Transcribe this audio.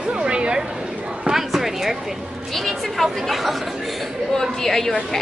Is it already open? Mine's already open. Do you need some help again? Or are you okay?